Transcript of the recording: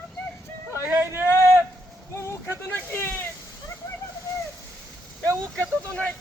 High high রে, কোন উখ খেতো নাকি? এ উখ খেতো তো নাই।